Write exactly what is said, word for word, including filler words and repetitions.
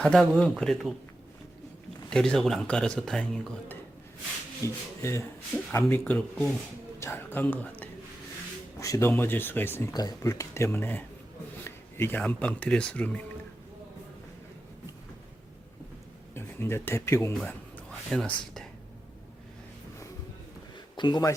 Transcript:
바닥은 그래도 대리석을 안 깔아서 다행인 것 같아요. 이게 안 미끄럽고 잘 깐 것 같아요. 혹시 넘어질 수가 있으니까요. 물기 때문에. 이게 안방 드레스룸입니다. 여기는 이제 대피 공간, 화재 났을 때. 궁금하시.